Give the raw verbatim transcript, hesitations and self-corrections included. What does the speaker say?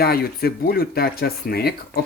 Цибулю та часник.